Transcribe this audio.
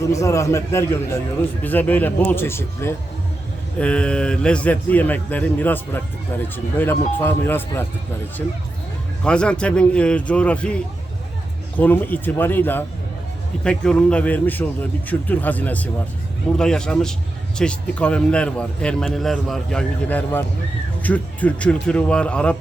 Rahmetler gönderiyoruz. Bize böyle bol çeşitli, lezzetli yemekleri miras bıraktıkları için, böyle mutfağı miras bıraktıkları için. Gaziantep'in coğrafi konumu itibarıyla İpek Yolu'nun da vermiş olduğu bir kültür hazinesi var. Burada yaşamış çeşitli kavimler var. Ermeniler var, Yahudiler var, Kürt Türk kültürü var, Arap.